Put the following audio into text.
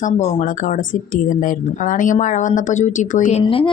സംഭവങ്ങളൊക്കെ അവിടെ സെറ്റ് ചെയ്തിട്ടുണ്ടായിരുന്നു. അതാണെങ്കിൽ മഴ വന്നപ്പോൾ ചുറ്റിപ്പോയി. പിന്നെ.